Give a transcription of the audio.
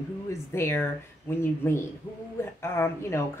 Who is there when you lean? Who, you know,